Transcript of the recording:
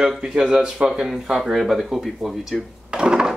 Joke because that's fucking copyrighted by the cool people of YouTube.